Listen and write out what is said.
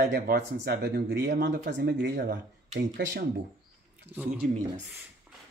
É devota de Santa Isabel de Hungria, mandou fazer uma igreja lá. Tem em Caxambu, sul de Minas.